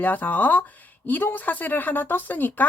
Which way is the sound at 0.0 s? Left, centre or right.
Left.